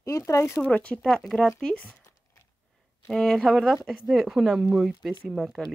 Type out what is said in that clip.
Y trae su brochita gratis. La verdad es de una muy pésima calidad.